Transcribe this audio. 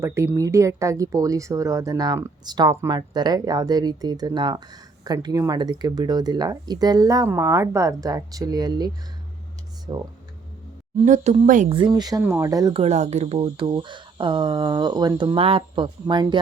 But ಇಮಿಡಿಯೇಟಾಗಿ ಪೊಲೀಸವರು ಅದನ್ನು stop ಮಾಡ್ತಾರೆ, ಯಾವುದೇ ರೀತಿ ಇದನ್ನು ಕಂಟಿನ್ಯೂ ಮಾಡೋದಕ್ಕೆ ಬಿಡೋದಿಲ್ಲ. ಇದೆಲ್ಲ ಮಾಡಬಾರ್ದು ಆ್ಯಕ್ಚುಲಿ ಅಲ್ಲಿ. ಸೊ ಇನ್ನು ತುಂಬ ಎಕ್ಸಿಬಿಷನ್ ಮಾಡೆಲ್ಗಳಾಗಿರ್ಬೋದು, ಒಂದು ಮ್ಯಾಪ್ ಮಂಡ್ಯ.